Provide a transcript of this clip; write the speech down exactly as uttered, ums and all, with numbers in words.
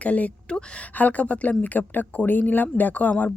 বিকালে একটু হালকা পাতলা মেকআপটা করেই নিলাম। দেখো আমার।